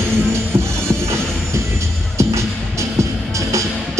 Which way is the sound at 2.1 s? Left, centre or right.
Right.